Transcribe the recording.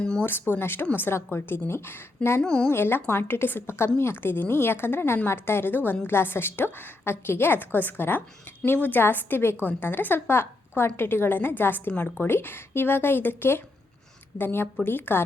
3 ಸ್ಪೂನಷ್ಟು ಮೊಸರು ಹಾಕ್ಕೊಳ್ತಿದ್ದೀನಿ. ನಾನು ಎಲ್ಲ ಕ್ವಾಂಟಿಟಿ ಸ್ವಲ್ಪ ಕಮ್ಮಿ ಹಾಕ್ತಿದ್ದೀನಿ, ಯಾಕಂದರೆ ನಾನು ಮಾಡ್ತಾ ಇರೋದು 1 ಗ್ಲಾಸಷ್ಟು ಅಕ್ಕಿಗೆ, ಅದಕ್ಕೋಸ್ಕರ. ನೀವು ಜಾಸ್ತಿ ಬೇಕು ಅಂತಂದರೆ ಸ್ವಲ್ಪ ಕ್ವಾಂಟಿಟಿಗಳನ್ನು ಜಾಸ್ತಿ ಮಾಡ್ಕೊಳ್ಳಿ. ಇವಾಗ ಇದಕ್ಕೆ ಧನಿಯಾ ಪುಡಿ, ಖಾರ.